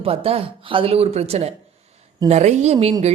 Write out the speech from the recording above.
பார்த்தா அதுல ஒரு பிரச்சனை. நிறைய மீன்கள்.